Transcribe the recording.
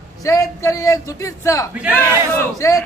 शेतकरी एकजुटीचा. शेत.